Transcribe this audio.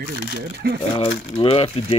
Are we good? We'll have to.